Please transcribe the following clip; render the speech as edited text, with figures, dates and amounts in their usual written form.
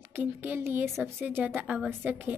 किनके लिए सबसे ज़्यादा आवश्यक है?